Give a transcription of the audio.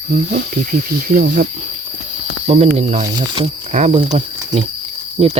พี่พี่พี่พี่น้องครับ บ่แม่นนิดหน่อยครับ หาเบิ่งก่อน นี่ อยู่ใ